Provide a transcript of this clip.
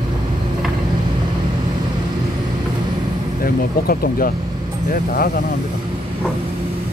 예, 뭐 복합 동작, 예, 다 가능합니다.